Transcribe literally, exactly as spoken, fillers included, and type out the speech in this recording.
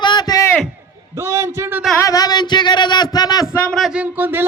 बात आहे. दोन चेंडू दहा धावांची गरज असताना सामना जिंकून दिला.